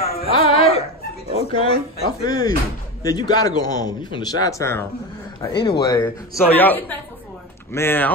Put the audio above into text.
All right. Okay. I feel you. Yeah, you gotta go home. You from the Chi-Town. Anyway, so y'all. What are you thankful for? Man,